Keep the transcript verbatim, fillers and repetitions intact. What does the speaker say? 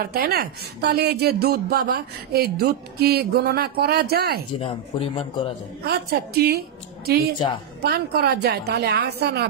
তাই না? তাহলে এই যে দুধ বাবা, এই দুধ কি গণনা করা যায়? জি না, পরিমাণ করা যায়। আচ্ছা, টি টি চা। পান করা যায়। তাহলে আসানা।